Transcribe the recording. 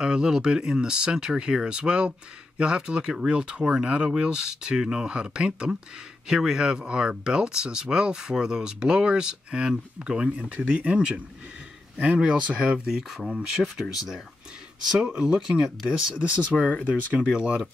A little bit in the center here as well. You'll have to look at real Toronado wheels to know how to paint them. Here we have our belts as well for those blowers and going into the engine. And we also have the chrome shifters there. So looking at this, this is where there's going to be a lot of